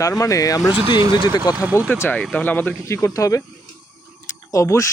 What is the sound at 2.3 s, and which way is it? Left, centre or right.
Speech, centre.